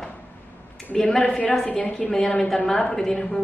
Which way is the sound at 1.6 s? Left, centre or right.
Left.